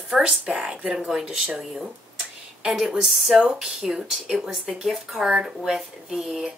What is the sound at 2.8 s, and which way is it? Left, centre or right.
A woman's voice, centre.